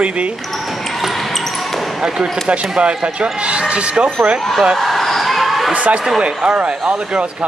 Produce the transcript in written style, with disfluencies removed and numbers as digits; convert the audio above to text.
Freebie. Good protection by Petra. Just go for it, but decides to wait. All right, all the girls come.